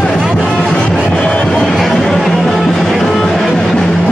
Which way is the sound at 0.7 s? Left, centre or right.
Centre.